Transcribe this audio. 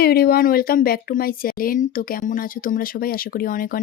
Everyone, welcome back to my channel. তো কেমন আছো তোমরা সবাই? আশা করি অনেক অনেক।